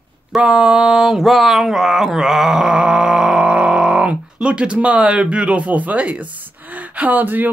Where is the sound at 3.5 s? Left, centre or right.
Centre.